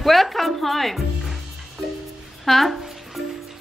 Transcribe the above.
Welcome home. Huh?